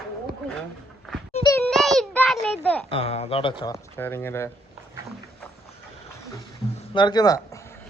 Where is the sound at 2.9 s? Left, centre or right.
Left.